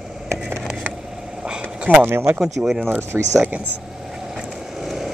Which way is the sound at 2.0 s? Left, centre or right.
Right.